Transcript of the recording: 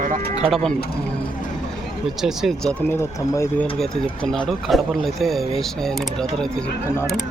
కడపండ్లు వచ్చేసి జత మీద 95,000కి అయితే చెప్తున్నాడు. కడపండ్లు అయితే వేసినాయని బ్రదర్ అయితే చెప్తున్నాడు.